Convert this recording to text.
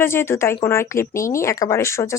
যেহেতু, তাই কোনো আর ক্লিপ নিইনি, একেবারে সোজা।